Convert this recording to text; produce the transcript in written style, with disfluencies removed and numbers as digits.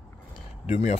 Do me a